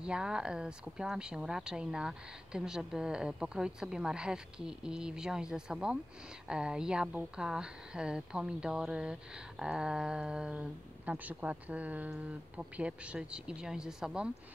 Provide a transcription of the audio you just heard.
Ja skupiałam się raczej na tym, żeby pokroić sobie marchewki i wziąć ze sobą jabłka, pomidory, na przykład popieprzyć i wziąć ze sobą.